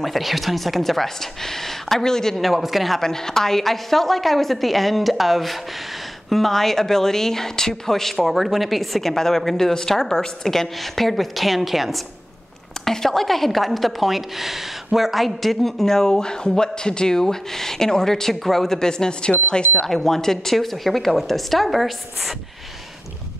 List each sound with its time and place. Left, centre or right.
0.0 s speech: centre
2.3 s a woman's voice: centre
3.0 s a woman's voice: centre
12.8 s speech: centre
18.8 s speech: centre
19.9 s a woman's voice: centre